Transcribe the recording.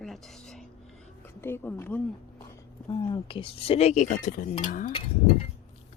잘라줬어요. 근데 이건 뭔 이렇게 쓰레기가 들었나?